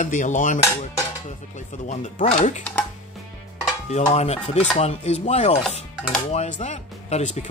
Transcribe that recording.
The alignment worked out perfectly for the one that broke. The alignment for this one is way off. And why is that? That is because